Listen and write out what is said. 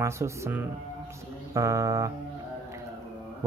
Termasuk.